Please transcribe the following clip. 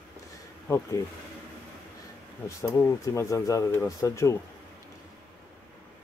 Ok, questa è l'ultima zanzara della stagione.